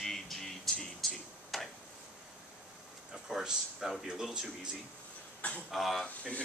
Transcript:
G, G, T, T, right? Of course, that would be a little too easy. In